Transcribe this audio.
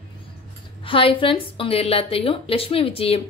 Hi friends, உங்கள் எல்லாத்தையும் லட்சுமி விஜயம்.